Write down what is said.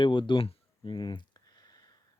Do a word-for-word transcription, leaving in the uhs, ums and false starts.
Приводу м,